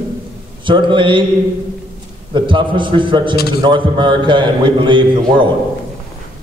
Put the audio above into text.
Certainly the toughest restrictions in North America and we believe the world.